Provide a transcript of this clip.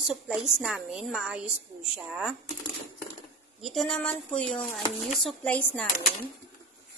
Supplies namin, maayos po siya. Dito naman po yung new supplies namin.